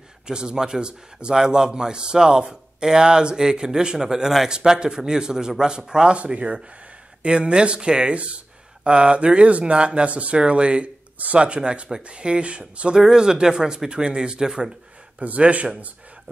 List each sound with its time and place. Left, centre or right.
0.3 s a man's voice: centre
13.0 s speech: centre
15.1 s speech: right